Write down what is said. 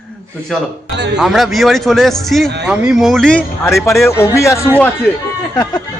তো চলো, আমরা বিয়ে বাড়ি চলে এসেছি, আমি মৌলি আর এপারে অভি আসুও আছে।